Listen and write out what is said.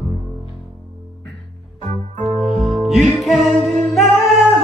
You can't deny.